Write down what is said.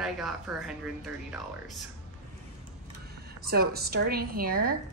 I got for $130. So starting here,